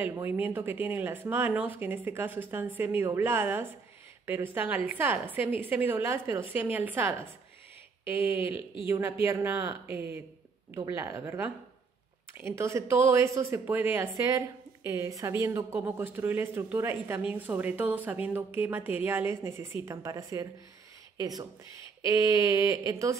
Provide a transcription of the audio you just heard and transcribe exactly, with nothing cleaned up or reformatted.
El movimiento que tienen las manos, que en este caso están semidobladas, pero están alzadas, semi, semidobladas, pero semi-alzadas, eh, y una pierna eh, doblada, ¿verdad? Entonces todo eso se puede hacer eh, sabiendo cómo construir la estructura y también, sobre todo, sabiendo qué materiales necesitan para hacer eso. Eh, entonces,